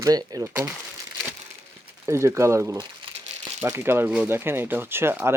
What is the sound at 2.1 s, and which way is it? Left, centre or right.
Speech, right.